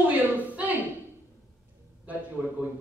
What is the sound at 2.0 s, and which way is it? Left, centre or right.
Speech, right.